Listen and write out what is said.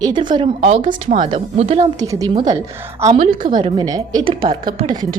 எதிர்வரும் ஆகஸ்ட் மாதம் 1ஆம் திகதி முதல் அமுலுக்கு வரும் என எதிர்பார்க்கப்படுகின்றது.